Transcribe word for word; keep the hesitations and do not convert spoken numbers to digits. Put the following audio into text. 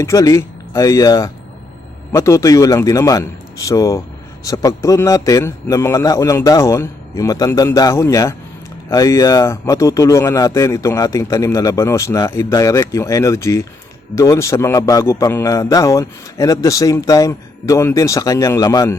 Eventually ay uh, matutuyo lang din naman. So sa pag-prune natin ng mga naunang dahon, yung matandang dahon niya, ay uh, matutulungan natin itong ating tanim na labanos na i-direct yung energy doon sa mga bago pang uh, dahon and at the same time doon din sa kanyang laman.